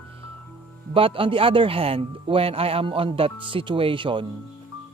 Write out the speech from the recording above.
But on the other hand, when I am on that situation,